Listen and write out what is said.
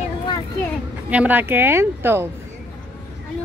היא אמרה כן. טוב.